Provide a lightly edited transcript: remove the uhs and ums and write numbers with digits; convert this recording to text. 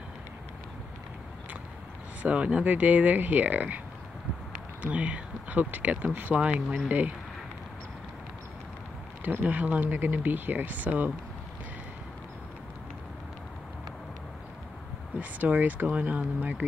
So another day they're here. I hope to get them flying one day. Don't know how long they're going to be here, so the story's going on, the Marguerite.